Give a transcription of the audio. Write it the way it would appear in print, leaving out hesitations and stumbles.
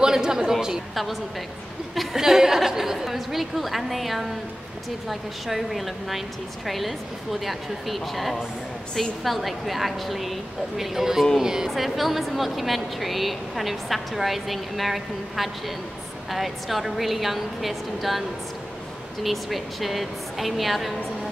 Want a Tamagotchi. That wasn't fixed. No, it actually wasn't. It was really cool, and they did like a show reel of 90s trailers before the actual feature. Oh, yes. So you felt like you were actually really old. Cool. Yeah. So the film is a mockumentary, kind of satirising American pageants. It starred a really young Kirsten Dunst, Denise Richards, Amy Adams in her